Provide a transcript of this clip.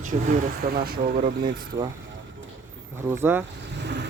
400 нашого виробництва груза.